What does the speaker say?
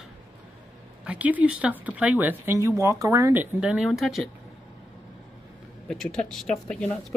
I give you stuff to play with and you walk around it and don't even touch it. But you touch stuff that you're not supposed.